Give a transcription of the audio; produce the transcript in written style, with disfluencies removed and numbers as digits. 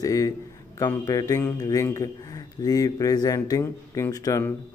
A competing rink representing Kingston.